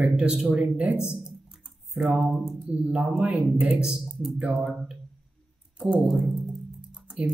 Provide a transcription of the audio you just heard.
Vector store index from LlamaIndex dot core.